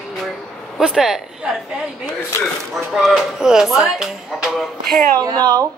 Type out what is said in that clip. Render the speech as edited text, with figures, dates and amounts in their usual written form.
What's that? You got a fatty bitch. Hey, sis, my brother. A little something. My brother. Hell no.